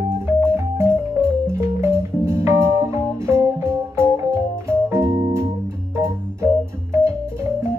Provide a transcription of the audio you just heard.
(no speech)